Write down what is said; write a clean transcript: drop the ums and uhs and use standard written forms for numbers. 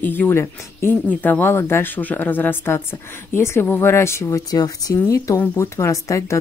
Июля и не давало дальше уже разрастаться. Если его выращивать в тени, то он будет вырастать до